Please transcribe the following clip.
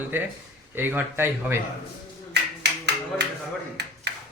বলতে এই ঘরটাই হবে।